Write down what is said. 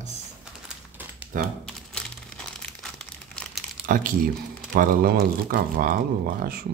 Tá? Aqui, paralamas do cavalo, eu acho.